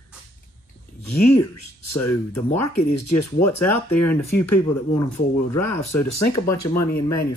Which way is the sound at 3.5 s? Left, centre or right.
Left.